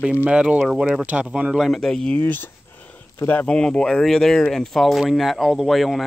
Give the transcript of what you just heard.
Be metal or whatever type of underlayment they used for that vulnerable area there, and following that all the way on